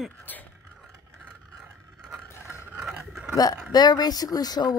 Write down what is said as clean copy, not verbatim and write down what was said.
But they're basically so.